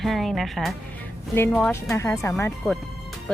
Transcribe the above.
ให้นะคะ Lane Watch นะคะสามารถกด